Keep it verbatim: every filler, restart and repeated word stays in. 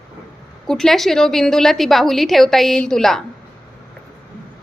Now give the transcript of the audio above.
कुठल्या शिरोबिंदूला ती बाहुली ठेवता येईल तुला?